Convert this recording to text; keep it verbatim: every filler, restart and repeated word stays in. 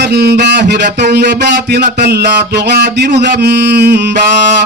ظاهرة وباطنة لا تغادر ذنبا.